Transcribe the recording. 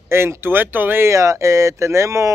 En todos estos días tenemos.